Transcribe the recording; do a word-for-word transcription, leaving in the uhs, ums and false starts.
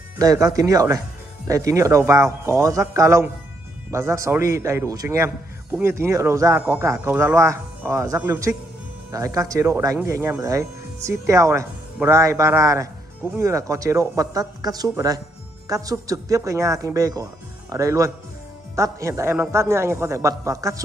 Đây là các tín hiệu này. Đây tín hiệu đầu vào có rắc ca lông và rắc sáu ly đầy đủ cho anh em, cũng như tín hiệu đầu ra có cả cầu ra loa, có rắc lưu trích. Đấy, các chế độ đánh thì anh em ở đấy, Sitel này, Brai, Bara này, cũng như là có chế độ bật tắt cắt súp ở đây, cắt súp trực tiếp kênh A, kênh B của ở đây luôn. Tắt, hiện tại em đang tắt nhá, anh em có thể bật và cắt.